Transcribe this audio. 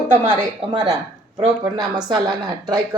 તમારે અમારા પ્રોપરના મસાલાના ટ્રાય.